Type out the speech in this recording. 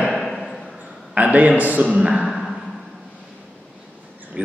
Ada yang sunnah.